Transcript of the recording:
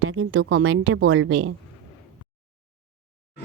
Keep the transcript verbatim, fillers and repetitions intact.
কিন্তু কমেন্টে বলবে।